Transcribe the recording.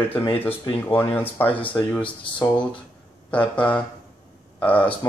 Tomato, spring onion, spices I used salt, pepper, smoked.